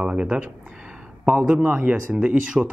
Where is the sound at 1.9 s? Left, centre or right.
Right.